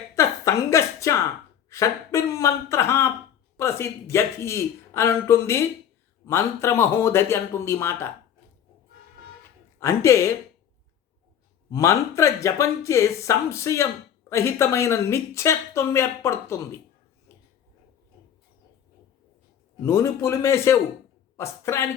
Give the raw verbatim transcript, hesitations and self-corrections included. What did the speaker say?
సంగశ్చ షడ్భిర్మంత్ర ప్రసిద్ధ్యతి అని అంటుంది మంత్రమహోదధి అంటుంది ఈ మాట. అంటే మంత్ర జపంచే సంశయం రహితమైన నిశ్చయత్వం ఏర్పడుతుంది. నూనె పులిమేసేవు వస్త్రానికి.